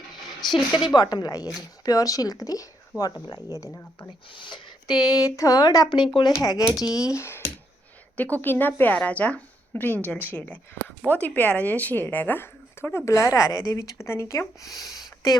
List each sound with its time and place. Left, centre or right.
0.5 s a woman's voice: left
2.9 s speech: right
4.4 s speech: left
6.3 s speech: left
7.1 s speech: left
8.1 s speech: left
13.1 s speech: left